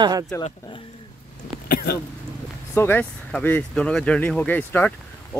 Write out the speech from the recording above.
चलो। So guys, अभी दोनों का जर्नी हो गया स्टार्ट।